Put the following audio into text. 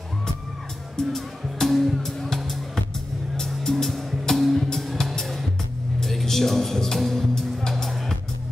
Yeah, you can shut off this one.